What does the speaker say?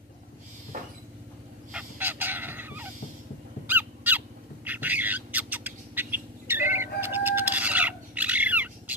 (no speech)